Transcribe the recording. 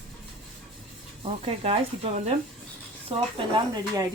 Okay guys, இப்போ வந்து soap எல்லாம் ரெடி ஆகிடுச்சு.